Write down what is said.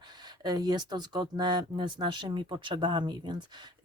jest to zgodne z naszymi potrzebami, więc